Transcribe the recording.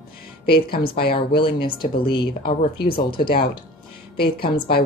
Faith comes by our willingness to believe, our refusal to doubt. Faith comes by